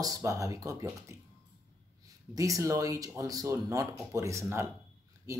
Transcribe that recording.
ଅସ୍ୱାଭାବିକ ବ୍ୟକ୍ତି। This law is also not operational. In